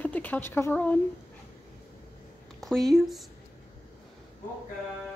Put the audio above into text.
Put the couch cover on? Please?